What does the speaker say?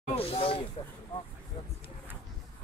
Ce l'ho io.